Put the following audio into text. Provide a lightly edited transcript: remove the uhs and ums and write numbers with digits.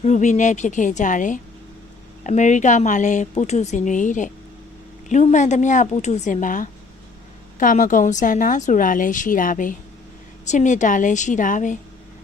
ရူဘီနဲ့ဖြစ်ခဲ့ကြတယ်။အမေရိကမှာလည်းပုထုဇဉ်တွေတဲ့။လူမှန်သမျှပုထုဇဉ်ပါ။ကာမဂုဏ်ဆန္ဒဆိုတာလည်းရှိတာပဲ။ချစ်မြတ်တာလည်းရှိတာပဲ။